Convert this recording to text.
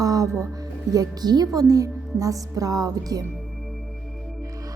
Які вони насправді.